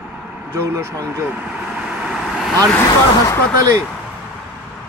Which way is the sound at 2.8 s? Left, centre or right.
Left.